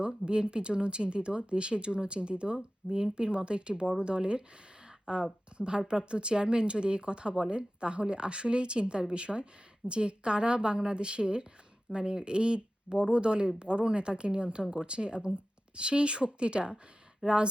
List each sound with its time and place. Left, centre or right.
0.3 s speech: right